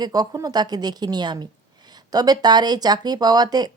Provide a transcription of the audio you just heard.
কখনো তাকে দেখিনি আমি। তবে তার এই চাকরি পাওয়াতে।